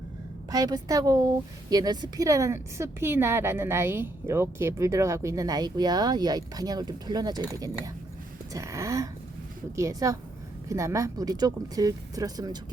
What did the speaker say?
파이브 스타고 얘는 스피나라는 아이, 이렇게 물 들어가고 있는 아이고요. 이 아이 방향을 좀 돌려놔줘야 되겠네요. 자, 여기에서 그나마 물이 조금 덜 들었으면 좋겠.